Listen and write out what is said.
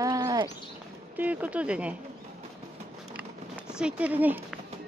はい。ということでね、空いてるね。